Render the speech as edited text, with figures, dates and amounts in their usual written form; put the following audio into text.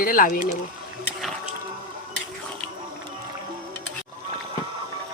লাভিয়ে নেব।